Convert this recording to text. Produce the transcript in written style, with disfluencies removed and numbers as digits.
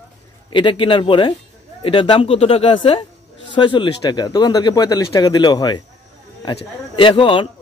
এটা কেনার পরে এটার দাম কত টাকা আছে? 46 টাকা। দোকানদারকে 45 টাকা দিলেও হয়। আচ্ছা, এখন